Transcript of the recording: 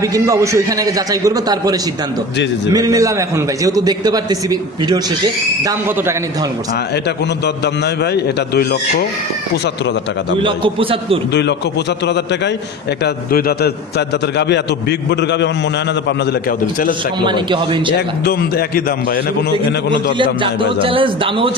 কিনবে অবশ্যই ওইখানে আগে যাচাই করবে, তারপরে সিদ্ধান্ত। জি। মেনে নিলাম এখন ভাই, যেহেতু দেখতে পারতেছি ভিডিওর শেষে, দাম কত টাকা নির্ধারণ করছে? এটা কোনো দরদাম নাই ভাই, এটা 2,75,000 টাকা দাম। 2,75,000। 2,75,000 টাকায় একটা দুই দাঁতের চার দাঁতের গাবি, এত বিগ বোর্ডের গাবি আমার মনে হয় না যে পাবনা জেলা কেউ দেবে। চ্যালেঞ্জ থাকলো ভাই। সম্মানী কি হবে ইনশাআল্লাহ? একদম একই দাম ভাই, এনে কোনো দরদাম নাই ভাই। চ্যালেঞ্জ, দামেও।